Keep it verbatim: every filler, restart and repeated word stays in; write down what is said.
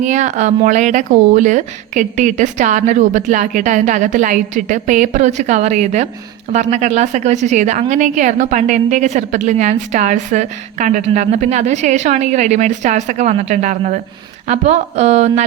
മുളയുടെ കോല് കെട്ടിയിട്ട് സ്റ്റാറിന്റെ രൂപത്തിലാക്കിയിട്ട് അതിന്റെ അകത്ത് ലൈറ്റ് ഇട്ട് പേപ്പർ വെച്ച് കവർ ചെയ്ത് വർണ്ണക്കടലാസൊക്കെ വെച്ച് ചെയ്ത് അങ്ങനെയൊക്കെയായിരുന്നു പണ്ട് എന്റെയൊക്കെ ചെറുപ്പത്തിൽ ഞാൻ സ്റ്റാർസ് കണ്ടിട്ടുണ്ടായിരുന്നത്. പിന്നെ അതിന് ശേഷമാണ് ഈ റെഡിമെയ്ഡ് സ്റ്റാർസൊക്കെ വന്നിട്ടുണ്ടായിരുന്നത്. അപ്പോൾ.